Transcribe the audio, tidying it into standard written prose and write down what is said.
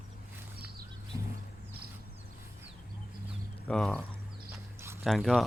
ก็ อาจารย์ก็